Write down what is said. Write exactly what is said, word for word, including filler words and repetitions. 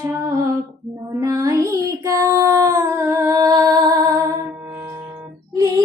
স্বপ্ন নায়িকা।